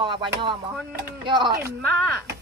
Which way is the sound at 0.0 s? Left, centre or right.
Centre.